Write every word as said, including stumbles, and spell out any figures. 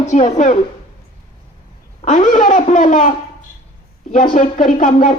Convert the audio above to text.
असेल आणि जर आपल्याला या शेतकरी कामगार.